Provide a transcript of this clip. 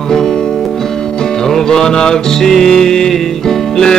Thangvan aksi le.